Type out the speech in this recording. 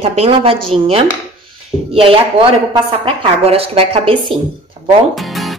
Tá bem lavadinha. E aí agora eu vou passar pra cá. Agora acho que vai caber sim, tá bom?